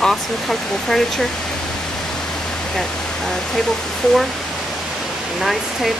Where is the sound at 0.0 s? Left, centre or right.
Centre.